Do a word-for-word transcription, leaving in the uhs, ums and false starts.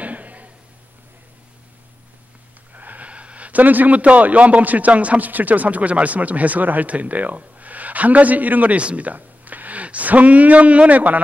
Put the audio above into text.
저는 지금부터 요한복음 칠 장 삼십칠 절 삼십구 절 말씀을 좀 해석을 할 터인데요. 한 가지 이런 건 있습니다. 성령론에 관한.